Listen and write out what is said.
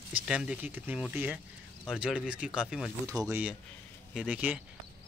Stem देखिए कितनी मोटी है और जड़ भी इसकी काफ़ी मजबूत हो गई है। ये देखिए।